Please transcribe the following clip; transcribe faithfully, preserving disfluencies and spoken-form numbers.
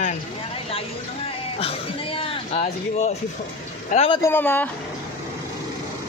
Kaya kay layo na nga eh. Pwede na yan. Ah, sige po, sige po. Salamat po, mama.